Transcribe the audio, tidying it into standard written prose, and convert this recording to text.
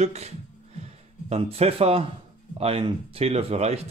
Stück. Dann Pfeffer, ein Teelöffel reicht.